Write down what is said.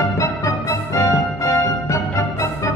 (no speech)